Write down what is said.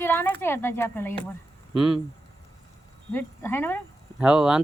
आणायचं आहे दाजी आपल्याला एक बार. भेट आहे ना बरं? हो.